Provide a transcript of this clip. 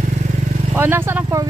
Oh, nasaan ang four